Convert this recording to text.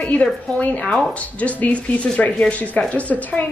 Either pulling out just these pieces right here. She's got just a tiny